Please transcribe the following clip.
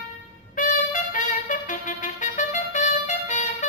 (no speech)